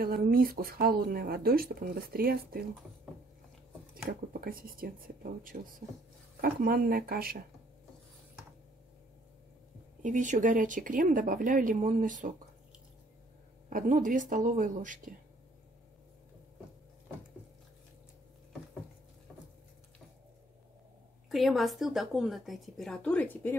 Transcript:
В миску с холодной водой, чтобы он быстрее остыл. Какой по консистенции получился. Как манная каша. И в еще горячий крем добавляю лимонный сок. 1-2 столовые ложки. Крем остыл до комнатной температуры. Теперь